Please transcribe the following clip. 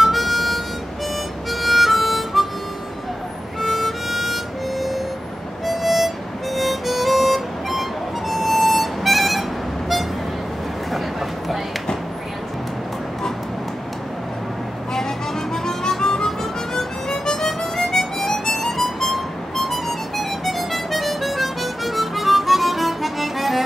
And a bunch of like.